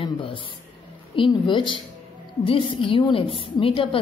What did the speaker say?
Numbers, in which these units meter per